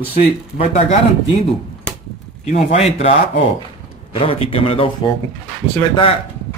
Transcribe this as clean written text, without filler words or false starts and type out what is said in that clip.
Você vai estar garantindo que não vai entrar, ó. Grava aqui, câmera, dá o foco. Você vai estar